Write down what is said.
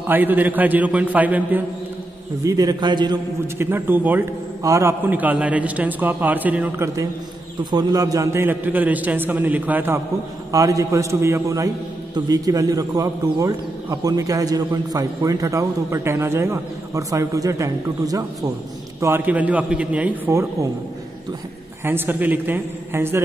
आई तो दे रखा है 0.5 एम्पियर, we दे रखा है 0 कितना 2 वोल्ट, are आपको निकालना है, रेजिस्टेंस को आप आर से डिनोट करते हैं। तो फॉर्मूला आप जानते हैं इलेक्ट्रिकल रेजिस्टेंस का, मैंने लिखवाया था आपको, R is equals to V upon I। तो वी की वैल्यू रखो आप 2 वोल्ट, अपॉन में क्या है 0.5, पॉइंट हटाओ तो ऊपर 10 आ जाएगा और 5 2 जा 10, 2 2 जा 4, तो आर की वैल्यू आपकी कितनी आई 4 ओम। तो हेंस करके लिखते हैं, hence the